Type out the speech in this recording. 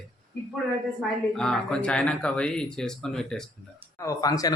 ఇప్పుడు అయితే స్మైల్. కొంచెం అయినాక పోయి చేసుకొని పెట్టేసుకుంటా. ఓ ఫంక్షన్.